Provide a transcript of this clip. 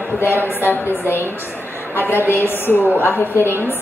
Puderam estar presentes. Agradeço a referência.